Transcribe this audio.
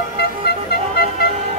(no speech)